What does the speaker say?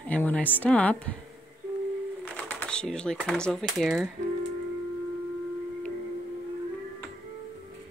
And when I stop, she usually comes over here.